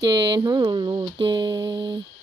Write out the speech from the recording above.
Chê nó lù lù chê.